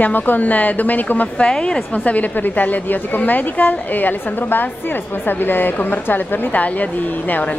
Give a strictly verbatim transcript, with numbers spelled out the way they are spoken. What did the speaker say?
Siamo con Domenico Maffei, responsabile per l'Italia di Oticon Medical, e Alessandro Bassi, responsabile commerciale per l'Italia di Neurel.